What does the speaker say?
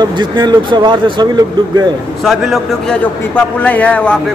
अब जितने लोग सवार थे सभी लोग डूब गए। सभी लोग डूब गए। जो पीपा पुल नहीं है वहाँ पे।